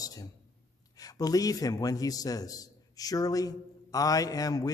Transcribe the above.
Him. Believe him when he says, "Surely I am with